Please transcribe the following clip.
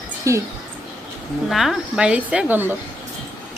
কি না বাইরেছে গন্ধ।